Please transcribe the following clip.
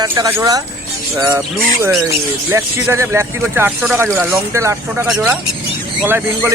টাকা জোড়া। ব্ল্যাক চিক আছে, ব্ল্যাক চিক হচ্ছে 800 টাকা জোড়া, লং টেল 800 টাকা জোড়া, গলায় বেঙ্গলি।